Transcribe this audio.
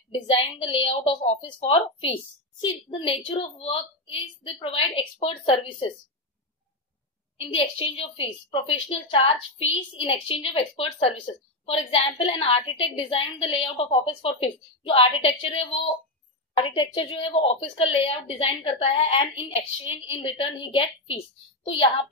Design the layout of office for fees. See, the nature of work is they provide expert services in the exchange of fees. Professional charge fees in exchange of expert services. For example, an architect design the layout of office for fees. जो architecture है वो architecture जो है वो office का layout design करता है and in exchange in return he get fees. तो यहाँ।